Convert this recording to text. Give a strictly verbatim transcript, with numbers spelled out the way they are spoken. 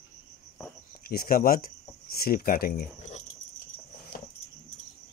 इसका बाद स्लिप काटेंगे।